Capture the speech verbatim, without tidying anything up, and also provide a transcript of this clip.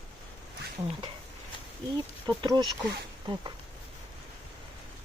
От. І потрошку так.